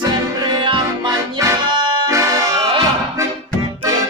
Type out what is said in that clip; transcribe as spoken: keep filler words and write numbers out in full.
Sempre a mangiare.